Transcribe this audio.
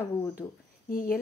ಆಗುವುದು. ಈ.